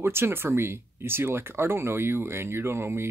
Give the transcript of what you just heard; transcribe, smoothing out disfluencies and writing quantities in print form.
What's in it for me? You see, like, I don't know you and you don't know me.